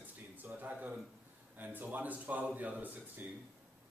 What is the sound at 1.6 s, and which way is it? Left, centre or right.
A man's voice, right.